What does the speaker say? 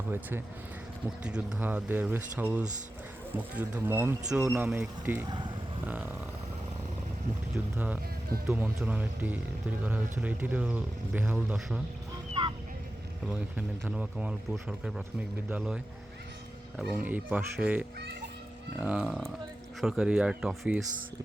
হয়েছে। মুক্তিযোদ্ধাদের rest house, মুক্তিযুদ্ধ মঞ্চ নামে একটি মুক্তিযোদ্ধা মুক্ত মঞ্চ নামে একটি তৈরি করা হয়েছিল, এটিরও বেহাল দশা। এবং এখানে ধানুয়া কামালপুর সরকারি প্রাথমিক বিদ্যালয় এবং এই পাশে সরকারি আরেকটা অফিস।